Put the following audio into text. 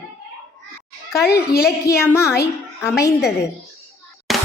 கள் இலக்கியமாய் அமைந்தது.